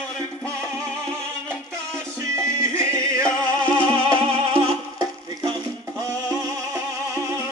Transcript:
Fantasía, mi cantar.